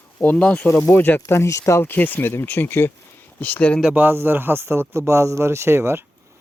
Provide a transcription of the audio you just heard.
Ondan sonra bu ocaktan hiç dal kesmedim. Çünkü içlerinde bazıları hastalıklı, bazıları şey var.